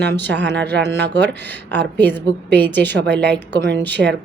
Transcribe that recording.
নাম শাহানার রান্নাঘর। আর ফেসবুক পেজে সবাই like, comment, share.